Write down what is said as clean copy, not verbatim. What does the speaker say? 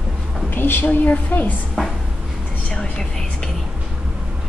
Can you show your face? Just show us your face, kitty.